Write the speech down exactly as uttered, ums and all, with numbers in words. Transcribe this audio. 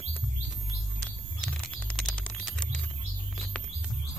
(no speech)